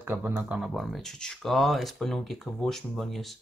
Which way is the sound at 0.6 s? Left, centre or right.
Centre.